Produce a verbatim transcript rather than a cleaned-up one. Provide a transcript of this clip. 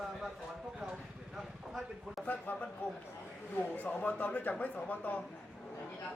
มาสอนพวกเรานะให้เป็นคนสร้างความมั่นคงอยู่สอบตรู้จักไหมสอบต.